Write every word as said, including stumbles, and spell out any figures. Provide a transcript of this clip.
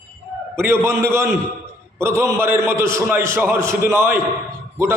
প্রিয় বন্ধুগণ, প্রথমবারের মতো সোনাই শহর শুধু নয়, গোটা।